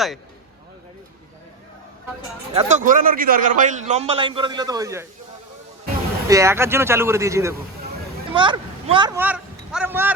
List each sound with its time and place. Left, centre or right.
2.6 s a man's voice: right
6.2 s speech: centre